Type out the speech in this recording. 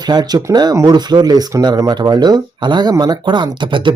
Flat చొప్పున 3 ఫ్లోర్లు వేసుకున్నారనమాట వాళ్ళు. అలాగా మనకు కూడా అంత పెద్ద